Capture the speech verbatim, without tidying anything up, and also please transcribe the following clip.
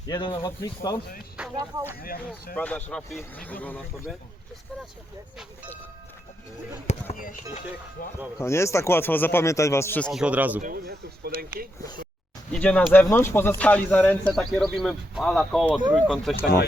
Jeden ochotnik stąd. Wkładasz Rafi ogona sobie. To nie jest tak łatwo zapamiętać was wszystkich od razu. Nie, tu spodenki. Idzie na zewnątrz, pozostali za ręce, takie robimy ala koło, trójkąt, coś takiego.